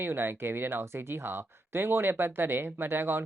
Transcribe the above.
ယူနိုင်ခဲ့ပြီးတဲ့နောက် စိတ်ကြီးဟာ သွင်းဂိုးနဲ့ပတ်သက်တဲ့မှတ်တမ်းကောင်း